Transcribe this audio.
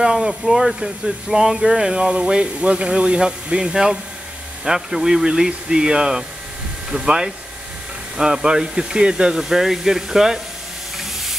On the floor since it's longer and all the weight wasn't really being held after we released the vise. But you can see it does a very good cut.